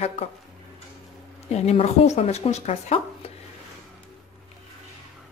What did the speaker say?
هكا، يعني مرخوفه ما تكونش قاصحة.